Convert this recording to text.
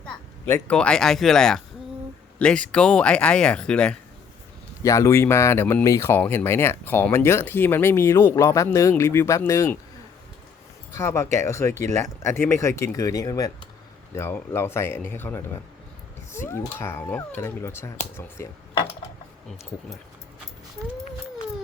Let's go ไอไอคืออะไรอ่ะ Let's go ไอไออ่ะคืออะไร อย่าลุยมาเดี๋ยวมันมีของเห็นไหมเนี่ย ของมันเยอะที่มันไม่มีลูกรอแป๊บนึง รีวิวแป๊บนึง ข้าวปลาแกะก็เคยกินแล้ว อันที่ไม่เคยกินคือนี้เพื่อนๆเดี๋ยวเราใส่อันนี้ให้เขาหน่อยได้ไหมซีอิ๊วขาวเนาะจะได้มีรสชาติสองเสียงคลุกหน่อย